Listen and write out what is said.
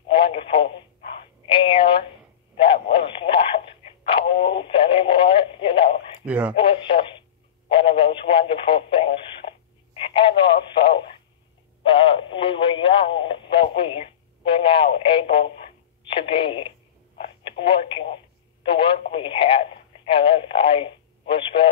Wonderful air that was not cold anymore, you know. Yeah. It was just one of those wonderful things. And also, we were young, but we were now able to be working the work we had. And I was very